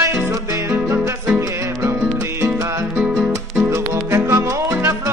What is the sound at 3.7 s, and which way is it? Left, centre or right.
Music, right.